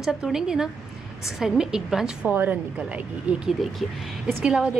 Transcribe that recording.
आप तोड़ेंगे ना, इस साइड में एक ब्रांच फ़ौरन निकल आएगी, एक ही देखिए। इसके अलावा।